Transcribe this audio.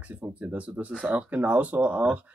Funktioniert. Also das ist auch genauso auch.